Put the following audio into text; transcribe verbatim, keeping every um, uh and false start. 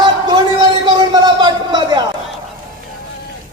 दोन्ही वारी करून मला पाठिंबा द्या.